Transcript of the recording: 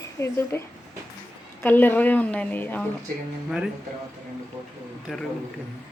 ఇది చూపి, కళ్ళు ఎర్రగా ఉన్నాయి నీ. అవును. మరి? తర్వాత 2 కోట్లు. తెర్రగా ఉంటుంది.